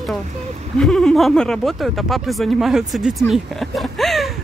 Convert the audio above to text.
Мамы работают, а папы занимаются детьми.